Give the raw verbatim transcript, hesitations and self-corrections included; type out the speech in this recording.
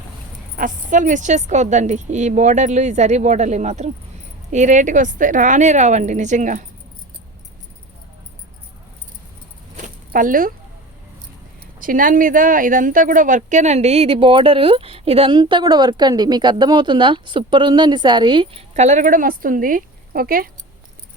అస్సలు మిస్ చేసుకోవద్దండి ఈ బోర్డర్లు, ఈ జరీ బోర్డర్లు మాత్రం ఈ రేటుకి వస్తే రానే రావండి నిజంగా. పళ్ళు చిన్నాన్ మీద ఇదంతా కూడా వర్కేనండి. ఇది బోర్డరు, ఇదంతా కూడా వర్క్ అండి. మీకు అర్థమవుతుందా? సూపర్ ఉందండి శారీ. కలర్ కూడా మస్తుంది. ఓకే.